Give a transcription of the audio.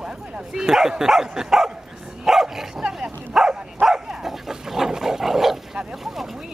Algo y la veo. Sí, es una reacción normal en ella. La veo como muy.